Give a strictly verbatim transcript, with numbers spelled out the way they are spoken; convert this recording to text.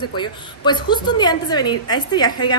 De cuello. Pues justo un día antes de venir a este viaje, oigan,